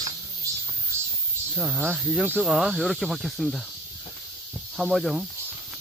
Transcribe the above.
자, 이정표가 이렇게 바뀌었습니다. 함허정.